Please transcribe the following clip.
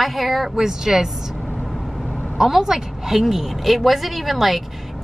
My hair was just almost like hanging. It wasn't even like